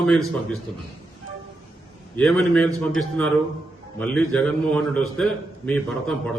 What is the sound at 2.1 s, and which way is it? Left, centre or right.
Speech, centre.